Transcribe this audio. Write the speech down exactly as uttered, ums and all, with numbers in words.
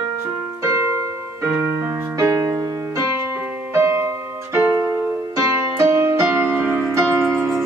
(no speech)